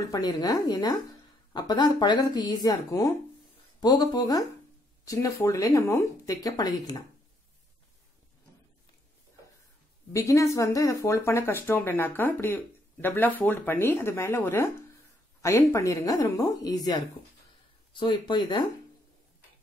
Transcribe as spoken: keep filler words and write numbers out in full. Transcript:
பண்ணிருங்க. ஏன்னா அப்பதான் அது பழகிறதுக்கு ஈஸியா இருக்கும். போக போக சின்ன ஃபோல்டுலேயே நம்ம தைக்க பழகிக்கலாம். பிகினர்ஸ் வந்து இதை ஃபோல்ட் பண்ண கஷ்டம் அப்படின்னாக்கா இப்படி டபுளா ஃபோல்ட் பண்ணி அது மேல ஒரு அயன் பண்ணிருங்க, அது ரொம்ப ஈஸியா இருக்கும். ஸோ இப்போ இதை